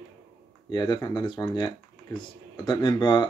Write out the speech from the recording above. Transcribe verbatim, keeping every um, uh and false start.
Yeah, I definitely haven't done this one yet, because I don't remember.